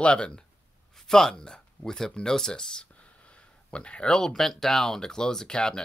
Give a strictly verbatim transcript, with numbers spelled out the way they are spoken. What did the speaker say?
eleven. Fun with Hypnosis. When Harold bent down to close the cabinet,